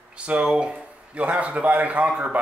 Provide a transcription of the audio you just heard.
So you'll have to divide and conquer.